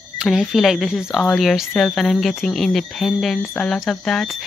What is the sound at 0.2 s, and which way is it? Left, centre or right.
Speech, centre.